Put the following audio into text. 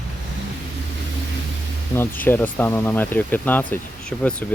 Ну, от ще раз стану на метрів 15, щоб ви собі.